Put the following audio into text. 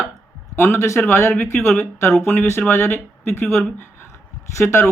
অন্য দেশের বাজারে বিক্রি করবে, তার উপনিবেশের বাজারে বিক্রি করবে। সে তার।